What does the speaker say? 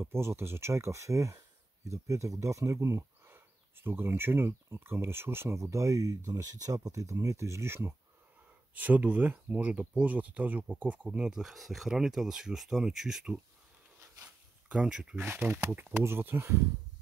Да ползвате за чай, кафе и да пиете вода в него, но сте ограничени от към ресурсна вода и да не си цапате и да миете излишно съдове, може да ползвате тази опаковка, от нея да се храните, а да си ви остане чисто канчето или там каквото ползвате.